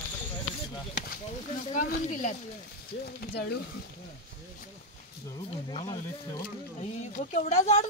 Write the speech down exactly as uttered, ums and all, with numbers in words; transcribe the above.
नका म्हणून दिल्यात जळू. जळू घुमवा लागले. आई गो, केवढा जाड.